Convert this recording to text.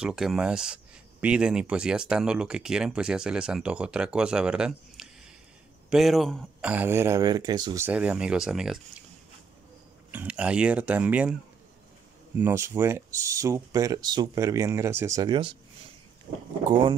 Lo que más piden y pues ya estando lo que quieren, pues ya se les antoja otra cosa, ¿verdad? Pero a ver qué sucede, amigos, amigas. Ayer también nos fue súper, súper bien, gracias a Dios, con